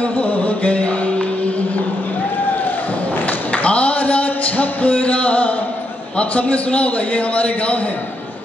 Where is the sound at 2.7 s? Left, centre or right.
Left.